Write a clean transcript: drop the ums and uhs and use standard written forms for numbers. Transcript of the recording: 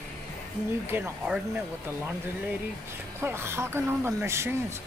When you get in an argument with the laundry lady, quit hogging on the machines.